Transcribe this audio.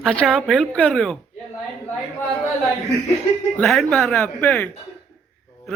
अच्छा, आप हेल्प कर रहे हो? ये लाइन लाइन मारता है, लाइन। लाइन मार रहे हैं आप पे।